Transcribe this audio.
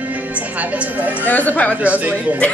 To have it to work. There was the part with Rosalie.